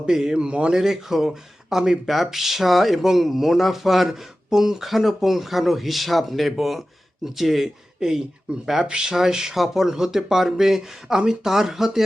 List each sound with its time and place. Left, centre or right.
0.1 s speech: centre
0.4 s speech: right
0.8 s speech: centre